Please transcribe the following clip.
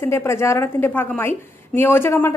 പ്രചാരണത്തിന്റെ ഭാഗമായി നിയോജക.